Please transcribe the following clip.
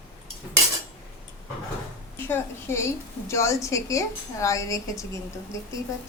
সেই জল ছেঁকে রেখেছি কিন্তু, দেখতেই পাচ্ছি।